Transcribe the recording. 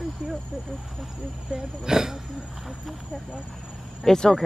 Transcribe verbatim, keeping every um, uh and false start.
It's, it's bad that we're watching it. I can't catch up. It's okay.